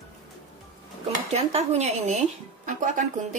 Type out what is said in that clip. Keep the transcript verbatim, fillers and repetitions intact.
Kemudian tahunya ini aku akan gunting.